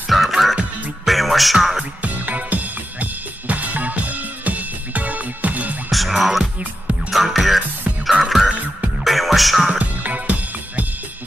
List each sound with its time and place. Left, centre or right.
0.1 s music: centre
2.0 s drum kit: right
5.9 s music: centre
9.7 s music: right